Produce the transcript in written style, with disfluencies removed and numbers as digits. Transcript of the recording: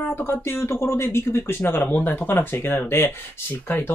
とかっていうところでビクビクしながら問題解かなくちゃいけないので、しっかりと。